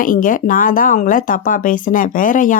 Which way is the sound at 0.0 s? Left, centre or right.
Left.